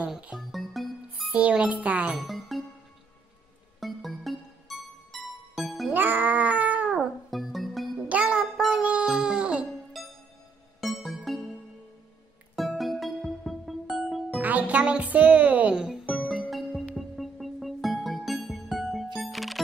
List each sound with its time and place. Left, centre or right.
0.4 s music: centre
1.3 s a child's voice: centre
2.1 s music: centre
3.8 s music: centre
5.9 s cat: right
7.0 s music: centre
8.1 s music: right
8.5 s music: centre
9.9 s music: centre
12.5 s music: centre
14.4 s music: right
15.7 s music: centre
16.4 s music: centre